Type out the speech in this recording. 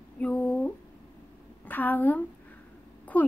요 다음 코.